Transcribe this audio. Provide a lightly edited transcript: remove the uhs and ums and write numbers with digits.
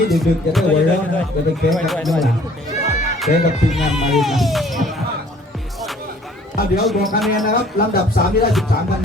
ดึกๆจะได้หัวเราะนะจะไปแข่งกับนั่นแหละ แข่งกับทีมงานมาเลยนะ เดี๋ยวบอกคะแนนนะครับลำดับ3ที่ได้13คะแนน